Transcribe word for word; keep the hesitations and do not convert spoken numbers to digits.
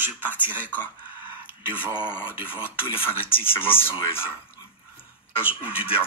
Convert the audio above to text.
Je partirai quoi, devant, devant tous les fanatiques. C'est votre souhait, ça. Ou du dernier.